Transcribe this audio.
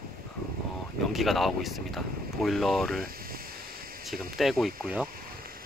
연기가 나오고 있습니다. 보일러를 지금 떼고 있고요.